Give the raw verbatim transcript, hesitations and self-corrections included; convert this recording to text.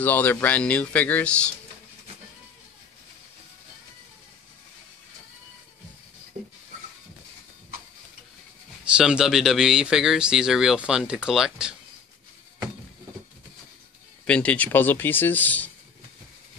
Is all their brand new figures. Some W W E figures. These are real fun to collect. Vintage puzzle pieces.